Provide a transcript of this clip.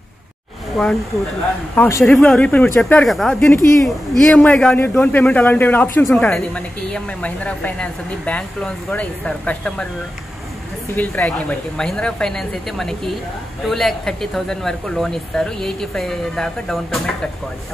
1 2 3. Sharif గారు, ఇప్పుడు మీరు చెప్పారు కదా, దీనికి ఈఎంఐ కానీ డౌన్ పేమెంట్ అలాంటి ఏమైనా ఆప్షన్స్ ఉంటాయి? మనకి ఈఎంఐ మహీంద్రా ఫైనాన్స్ ఉంది, బ్యాంక్ లోన్స్ కూడా ఇస్తారు కస్టమర్ సిబిల్ ట్రాక్ని బట్టి. మహీంద్రా ఫైనాన్స్ అయితే మనకి 2,30,000 వరకు లోన్ ఇస్తారు. 85 దాకా డౌన్ పేమెంట్ కట్టుకోవాలి.